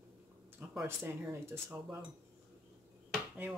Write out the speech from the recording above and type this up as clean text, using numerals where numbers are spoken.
I'll probably stand here and eat this whole bowl. Anyway.